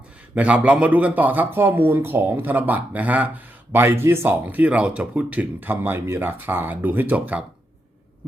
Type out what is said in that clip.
นะครับเรามาดูกันต่อครับข้อมูลของธนบัตรนะฮะใบที่ 2 ที่เราจะพูดถึงทำไมมีราคาดูให้จบครับ